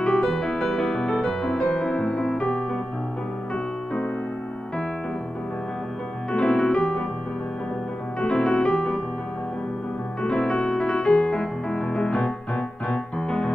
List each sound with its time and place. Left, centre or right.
0.0 s music: centre
6.3 s piano: centre
6.8 s music: centre
8.2 s music: centre
10.2 s music: centre